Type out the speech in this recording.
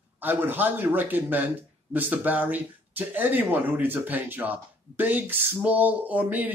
I would highly recommend Mr. Barry to anyone who needs a paint job, big, small, or medium.